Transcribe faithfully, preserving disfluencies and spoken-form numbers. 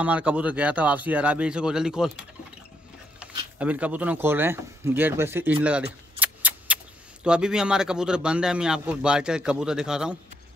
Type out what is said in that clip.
हमारा कबूतर गया था वापसी आ रहा, अभी इसे को जल्दी खोल। अभी इन कबूतरों को खोल रहे हैं, गेट पे से ईंट लगा दे। तो अभी भी हमारे कबूतर बंद है, मैं आपको बाहर चल कबूतर दिखाता हूँ।